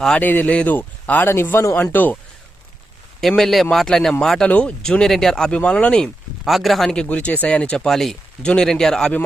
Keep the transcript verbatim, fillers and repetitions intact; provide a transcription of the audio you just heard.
ఆడేది లేదు, ఆడనివ్వను అంటూ ఎమ్మెల్యే మాట్లాడిన మాటలు జూనియర్ ఎన్టీఆర్ అభిమానులని ఆగ్రహానికి గురి చేశాయని చెప్పాలి. జూనియర్ ఎన్టీఆర్ అభిమానులు.